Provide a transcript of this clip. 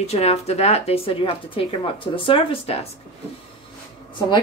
And after that, they said you have to take him up to the service desk. So I'm like,